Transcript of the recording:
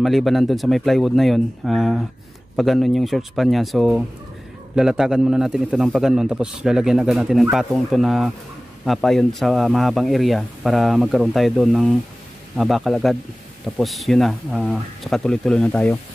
Maliban nandun sa may plywood na yon, pag ganun yung short span niya. So lalatagan muna natin ito ng pag ganun, tapos lalagyan agad natin ng patong ito na payon sa mahabang area para magkaroon tayo doon ng bakal agad. Tapos yun na, tsaka tuloy-tuloy na tayo.